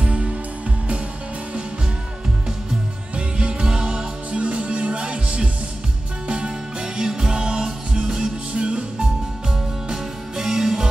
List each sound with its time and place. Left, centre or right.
0.0 s music: right
3.2 s music: right
9.8 s music: centre